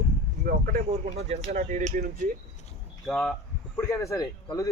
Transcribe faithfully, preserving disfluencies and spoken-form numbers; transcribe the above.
మేము ఒక్కటే కోరుకుంటున్నాం జనసేన టీడీపీ నుంచి, గా- ఇప్పటికైనా సరే కళ్ళు.